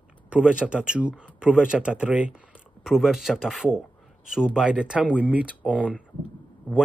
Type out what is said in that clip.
Proverbs chapter 2, Proverbs chapter 3, Proverbs chapter 4. So by the time we meet on